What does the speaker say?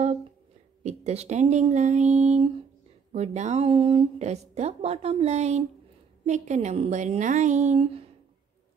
With the standing line. Go down, touch the bottom line. Make a number 9.